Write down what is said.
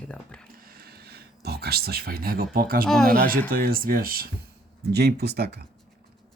Dobra. Pokaż coś fajnego, pokaż, bo na razie to jest, wiesz, dzień pustaka.